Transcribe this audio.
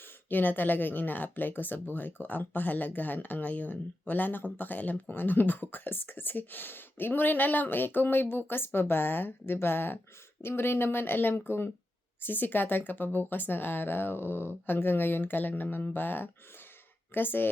Yun na talagang ina-apply ko sa buhay ko, ang pahalagahan ang ngayon. Wala na akong pakialam kung anong bukas kasi di mo rin alam, eh, kung may bukas pa ba, 'di ba? Di mo rin naman alam kung sisikatan ka pa bukas ng araw o hanggang ngayon ka lang naman ba. Kasi.